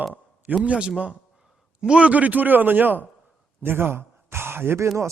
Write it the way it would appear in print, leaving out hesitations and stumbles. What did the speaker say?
염려하지 마. 뭘 그리 두려워하느냐? 내가 다 예비해 놓았어.